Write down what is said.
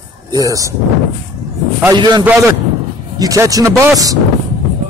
Is. How you doing, brother? You catching the bus?